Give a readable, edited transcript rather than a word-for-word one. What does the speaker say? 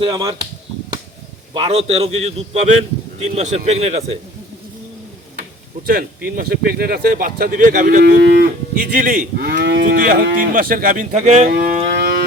আমার 12-13 কেজি দুধ পাবেন। 3 মাসের প্রেগনেন্ট আছে, বুঝছেন? 3 মাসের প্রেগনেন্ট আছে, বাচ্চা দিবে গাভীটা দুধ ইজিলি। যদি এখন 3 মাসের গাভীন থাকে।